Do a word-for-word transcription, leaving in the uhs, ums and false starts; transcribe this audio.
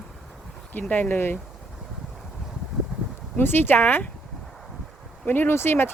กินได้เลย ลูซี่จ๋า วันนี้ลูซี่มา